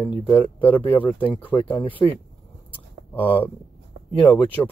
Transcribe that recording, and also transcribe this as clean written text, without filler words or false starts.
You better be able to think quick on your feet. With your